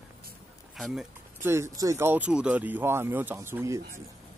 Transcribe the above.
还没最高处的李花还没有长出叶子。